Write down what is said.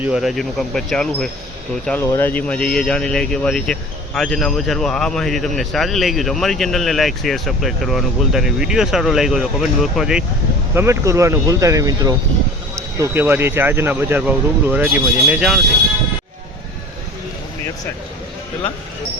હરાજીનું કામકાજ ચાલુ હોય તો ચાલો હરાજીમાં જઈએ, જાણી લઈએ કેવા છે આજના બજારમાં. આ માહિતી તમને સારી લાગી તો અમારી ચેનલને like, share, subscribe કરવાનું ભૂલતા નહીં. વિડીયો સારો લાગ્યો તો કમેન્ટ બોક્સમાં જઈ કમેન્ટ કરવાનું ભૂલતા નહીં મિત્રો. તો કેવા રહે છે આજના બજાર ભાવ, રૂબરૂ હરાજીમાં જઈને જાણશે. 61. કેટલા?